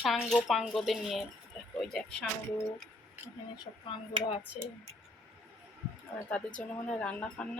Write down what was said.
সাঙ্গ পাঙ্গদের নিয়ে দেখো, ওই যে এক সাঙ্গ, এখানে সব পাঙ্গরা আছে। আর তাদের জন্য মনে হয় রান্না ফান্না।